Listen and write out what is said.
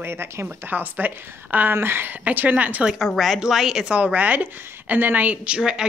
That came with the house, but I turned that into like a red light. It's all red. And then I